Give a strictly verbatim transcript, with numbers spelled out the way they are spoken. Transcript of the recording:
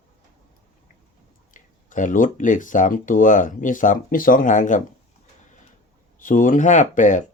ขาหลุดเลขสามตัวมีสามมีสองหางครับ ศูนย์ห้าแปด